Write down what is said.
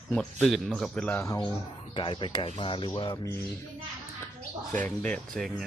มดตื่นเนาะครับ เวลาเฮากายไปกายมา หรือว่ามีแสงแดดแสงหยัง